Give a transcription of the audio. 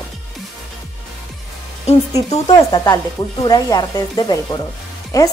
Instituto Estatal de Cultura y Artes de Belgorod. Es